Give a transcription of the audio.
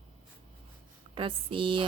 รัสเซีย